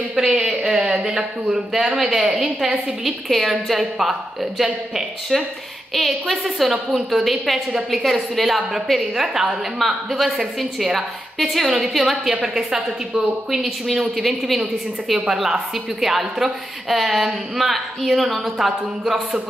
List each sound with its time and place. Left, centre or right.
0.1 s speech: centre
0.4 s a sound: centre
2.1 s a woman's voice: centre
3.3 s a woman's voice: centre
5.9 s a woman's voice: centre
13.6 s a woman's voice: centre